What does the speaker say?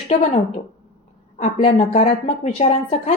बनवतो. आपल्या नकारात्मक विचारांचं.